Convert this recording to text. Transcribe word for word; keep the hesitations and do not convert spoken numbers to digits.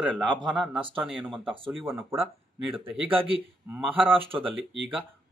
ಲಾಭನ ನಷ್ಟನ ಎನ್ನುವಂತಹ ಸುಳಿವನ್ನು ಕೂಡ ನೀಡುತ್ತೆ. ಹೀಗಾಗಿ ಮಹಾರಾಷ್ಟ್ರದಲ್ಲಿ ಈಗ.